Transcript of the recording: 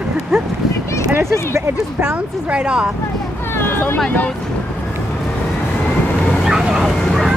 And it just bounces right off. It's on my nose.